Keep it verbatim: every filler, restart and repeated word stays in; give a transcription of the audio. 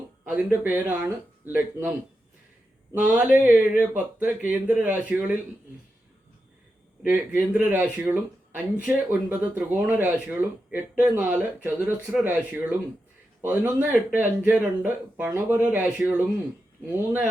അതിന്റെ പേരാണ് ലഗ്നം. നാല് ഏഴ് പത്ത് കേന്ദ്രരാശികളിൽ കേന്ദ്രരാശികളും അഞ്ച് ഒൻപത് ത്രികോണ രാശികളും എട്ട് നാല് ചതുരശ്ര രാശികളും പതിനൊന്ന് എട്ട് അഞ്ച് രണ്ട് പണപര രാശികളും മൂന്ന്.